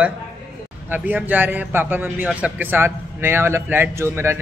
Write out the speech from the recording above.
अभी हम जा रहे हैं पापा मम्मी और सबके साथ नया वाला फ्लैट जो मेरा।